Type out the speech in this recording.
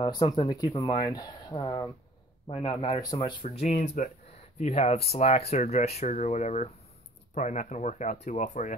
Something to keep in mind. Might not matter so much for jeans, but if you have slacks or a dress shirt or whatever, it's probably not going to work out too well for you.